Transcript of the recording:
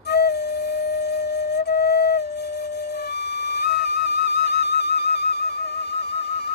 (no speech)